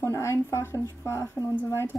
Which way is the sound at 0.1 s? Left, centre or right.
Left.